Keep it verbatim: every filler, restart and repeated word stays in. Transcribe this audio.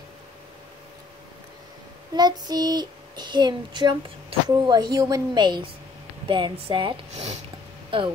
Let's see him jump through a human maze, Ben said. A.